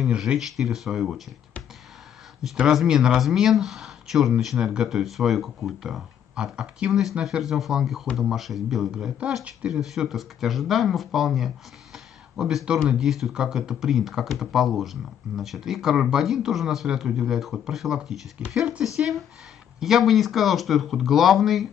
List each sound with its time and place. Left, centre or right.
0.2 s speech: centre
2.4 s speech: centre
6.9 s speech: centre
9.4 s speech: centre
9.7 s speech: centre
18.9 s speech: centre